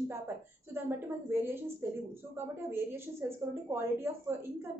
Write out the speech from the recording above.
Paper. So దాన్ని బట్టి మనకి వేరియేషన్స్ తెలియవు. సో కాబట్టి ఆ వేరియేషన్స్ తెలుసుకోవాలంటే quality of ink and.